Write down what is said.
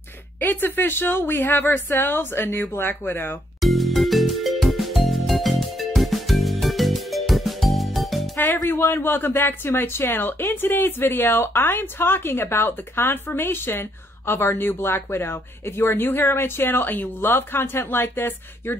It's official, we have ourselves a new Black Widow. Hey everyone, welcome back to my channel. In today's video, I am talking about the confirmation of our new Black Widow. If you are new here on my channel and you love content like this, you're